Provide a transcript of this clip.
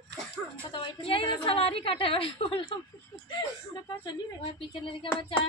हमको तो वही यही में सवारी काटे हुए बोला। चली रही। वही पीछे लड़का बच्चा।